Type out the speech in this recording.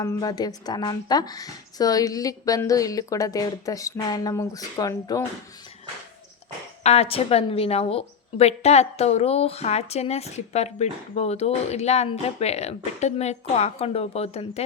ದೇವಸ್ಥಾನ ಅಂತ. ಸೊ ಇಲ್ಲಿಗೆ ಬಂದು ಇಲ್ಲಿ ಕೂಡ ದೇವ್ರ ದರ್ಶನ ಎಲ್ಲ ಮುಗಿಸ್ಕೊಂಡು ಆಚೆ ಬಂದ್ವಿ ನಾವು. ಬೆಟ್ಟ ಹತ್ತೋರು ಆಚೆನೇ ಸ್ಲಿಪ್ಪರ್ ಬಿಡ್ಬೋದು, ಇಲ್ಲ ಅಂದರೆ ಬೆಟ್ಟದ ಮೇಲಕ್ಕೂ ಹಾಕೊಂಡು ಹೋಗ್ಬೋದಂತೆ.